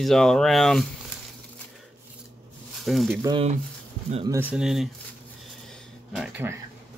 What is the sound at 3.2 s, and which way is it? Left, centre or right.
Speech, centre.